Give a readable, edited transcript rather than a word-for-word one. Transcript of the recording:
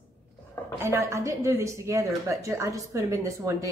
And I didn't do these together, but I just put them in this one dish.